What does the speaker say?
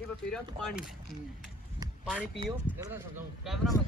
P रहा तू पानी, पानी पियो, मैं बता समझाऊं कैमरा।